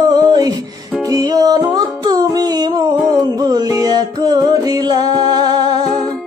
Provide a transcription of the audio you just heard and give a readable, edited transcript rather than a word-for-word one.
কিয়নো তুমি মোক বলিয়া কৰিলা।